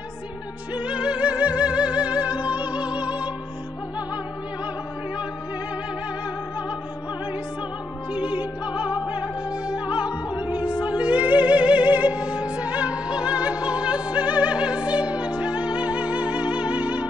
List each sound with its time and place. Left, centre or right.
0.7 s music: centre
8.1 s music: right